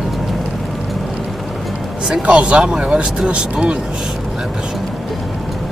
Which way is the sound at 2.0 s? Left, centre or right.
Right.